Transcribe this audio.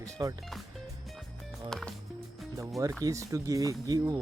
Resort. The work is to give.